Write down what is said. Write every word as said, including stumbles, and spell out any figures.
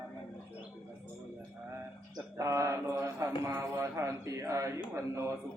มณิโชติระโสยะถา จัตตารโอธรรมาวัฏันติอายุวันโนสุ